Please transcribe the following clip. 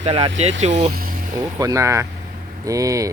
ตลาดเจ๊จูโอ้คนมา นี่